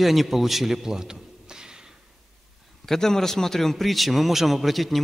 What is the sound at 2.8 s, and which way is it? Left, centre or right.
A man's voice, centre.